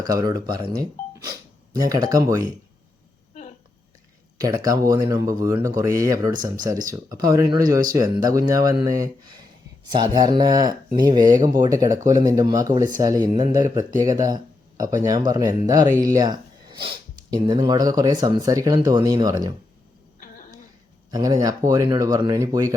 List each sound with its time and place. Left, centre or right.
0.0 s speech: centre
4.4 s speech: centre
20.1 s a sound: left
21.1 s speech: centre